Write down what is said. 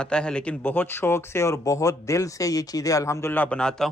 आता है, लेकिन बहुत शौक़ से और बहुत दिल से ये चीज़ें अल्हम्दुलिल्लाह बनाता हूँ।